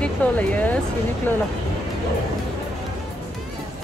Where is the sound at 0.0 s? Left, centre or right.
Centre.